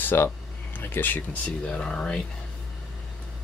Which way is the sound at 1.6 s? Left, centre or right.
Centre.